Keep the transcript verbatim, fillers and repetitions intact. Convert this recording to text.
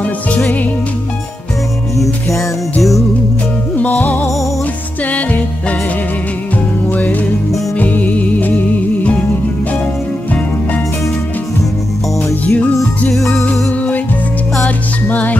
A string. You can do most anything with me. All you do is touch my